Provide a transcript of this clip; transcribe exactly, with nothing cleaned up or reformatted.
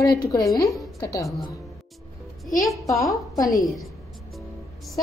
बड़े टुकड़े में कटा हुआ, एक पाव पनीर।